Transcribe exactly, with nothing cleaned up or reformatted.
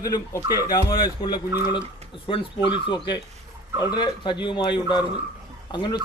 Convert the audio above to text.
ഇതിലും ഒക്കെ രാമപുരം ഹൈസ്കൂളിലെ കുഞ്ഞുങ്ങളും സ്റ്റുഡൻസ് പോലീസും ഒക്കെ വളരെ സജീവമായി ഉണ്ടായിരുന്നു. അങ്ങനെ.